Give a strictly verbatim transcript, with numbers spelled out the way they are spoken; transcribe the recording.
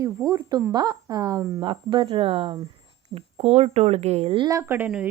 ಊರು ತುಂಬ ಅಕ್ಬರ್ ಕೋರ್ಟ್ ಒಳಗೆ ಎಲ್ಲ ಕಡೆಯೂ.